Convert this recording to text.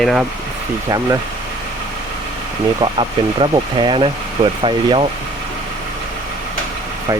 นะครับสี่แคมนะ อันนี้ก็อัพเป็นระบบแท้นะ เปิดไฟเลี้ยว ไฟ